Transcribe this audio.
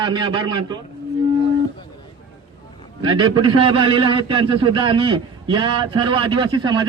आम्ही आभार मानतो. डेप्युटी साहेब आलेले आहेत, त्यांचं सुद्धा आम्ही या सर्व आदिवासी समाज.